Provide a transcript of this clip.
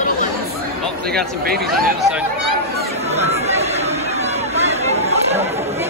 Oh, they got some babies on the other side.